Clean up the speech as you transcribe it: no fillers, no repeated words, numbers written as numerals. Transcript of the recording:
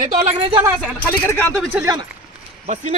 तो अलग नहीं जाना, खाली करके तो भी चल जाना। बस्ती में।